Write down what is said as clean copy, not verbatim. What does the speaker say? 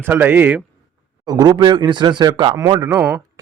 అయ్యి group insurance యొక్క అమౌంట్ను.